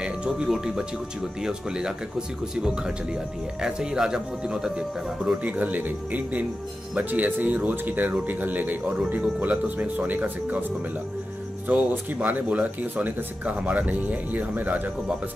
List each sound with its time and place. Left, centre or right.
0.5 s speech: centre
5.4 s speech: right
11.7 s speech: right